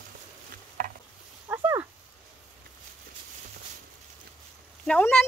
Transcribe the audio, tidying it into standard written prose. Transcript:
Asa? Nauna.